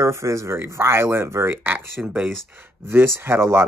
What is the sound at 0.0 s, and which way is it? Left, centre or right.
Speech, right.